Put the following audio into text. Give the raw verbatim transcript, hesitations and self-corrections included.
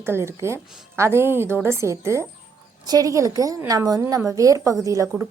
இருக்குது, அதையும் இதோடு சேர்த்து செடிகளுக்கு நம்ம வந்து நம்ம வேர் பகுதியில் கொடுக்க.